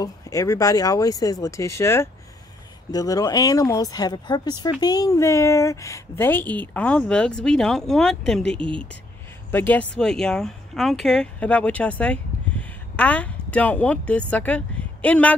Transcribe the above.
Everybody always says, Latisha, the little animals have a purpose for being there. They eat all the bugs we don't want them to eat. But guess what, y'all? I don't care about what y'all say. I don't want this sucker in my